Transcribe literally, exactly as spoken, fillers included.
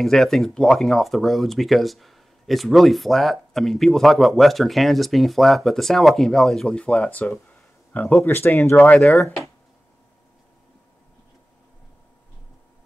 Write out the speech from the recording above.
They have things blocking off the roads because it's really flat. I mean, people talk about western Kansas being flat, but the San Joaquin Valley is really flat. So I uh, hope you're staying dry there.